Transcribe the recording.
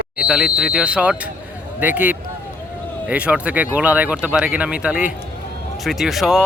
মিতালির তৃতীয় শট, দেখি এই শট থেকে গোল আদায় করতে পারে কিনা মিতালি। তৃতীয় শট।